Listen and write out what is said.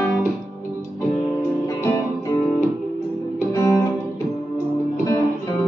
(no speech)